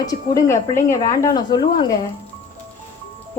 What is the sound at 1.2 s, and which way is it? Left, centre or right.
Speech, centre.